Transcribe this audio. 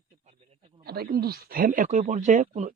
এটা কিন্তু সেম একই পর্যায়ে কোনো।